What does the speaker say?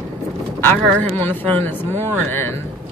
I heard him on the phone this morning.